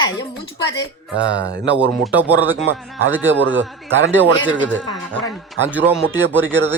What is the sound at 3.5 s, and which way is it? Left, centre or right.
Speech, right.